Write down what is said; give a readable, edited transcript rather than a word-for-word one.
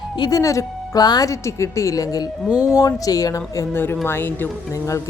ഇതിനൊരു ക്ലാരിറ്റി കിട്ടിയില്ലെങ്കിൽ move on ചെയ്യണം എന്നൊരു മൈൻഡും നിങ്ങൾക്ക്.